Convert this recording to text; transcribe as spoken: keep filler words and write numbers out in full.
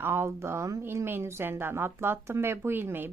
Aldım, ilmeğin üzerinden atlattım ve bu ilmeği